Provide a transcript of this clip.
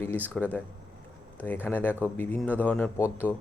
Release করে দেয়। তো এখানে দেখো বিভিন্ন ধরনের পদ্ম।